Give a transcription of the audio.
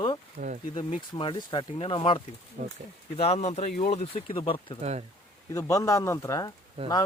ಇದು ಮಿಕ್ಸ್ ಮಾಡಿ ಸ್ಟಾರ್ಟಿಂಗ್ ನಾವು ಮಾಡ್ತೀವಿ. ಇದಾದ ನಂತರ 7 ದಿವ್ಸಕ್ಕೆ ಇದು ಬರ್ತದೆ. ಇದು ಬಂದಾದ ನಂತರ ನಾವು.